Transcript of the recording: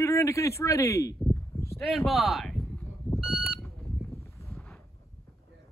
Shooter indicates ready. Stand by.